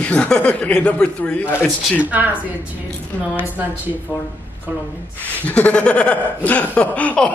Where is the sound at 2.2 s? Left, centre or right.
Right.